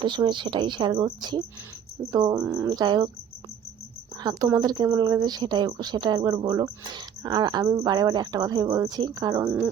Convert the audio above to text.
সময় সেটাই শেয়ার করছি। তো যাই হোক, হ্যাঁ, তোমাদের কেমন লেগেছে সেটা একবার বলো। আর আমি বারে বারে একটা কথাই বলছি, কারণ।